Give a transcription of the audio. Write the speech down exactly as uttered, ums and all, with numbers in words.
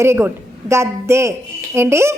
Very good. గద్దె. ఏంటి?